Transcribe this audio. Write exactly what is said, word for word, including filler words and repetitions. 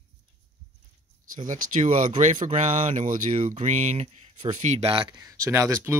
So let's do uh, gray for ground, and we'll do green for feedback. So now this blue